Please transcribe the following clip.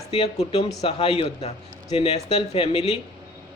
રાષ્ટ્રીય કુટુંબ સહાય યોજના, જે નેશનલ ફેમિલી.